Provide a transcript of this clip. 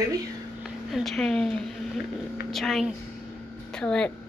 I'm trying to let.